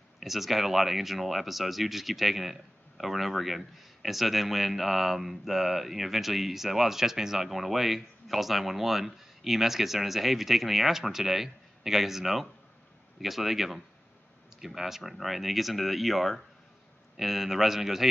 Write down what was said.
And so this guy had a lot of anginal episodes. He would just keep taking it over and over again. And so then when eventually he said, wow, the chest pain's not going away, he calls 911. EMS gets there and they say, hey, have you taken any aspirin today? The guy goes, no. Guess what they give him? Give him aspirin, right? And then he gets into the ER, and then the resident goes, hey,